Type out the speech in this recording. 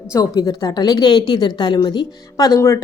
ചോപ്പ് ചെയ്തെടുത്താട്ടോ, അല്ലെങ്കിൽ ഗ്രേറ്റ് ചെയ്തെടുത്താലും മതി. അപ്പോൾ അതും കൂടെ.